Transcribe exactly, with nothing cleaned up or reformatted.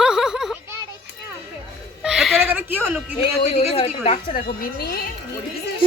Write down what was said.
তোর এখানে কি হলো? কি ডাকছে দেখো, মিমি।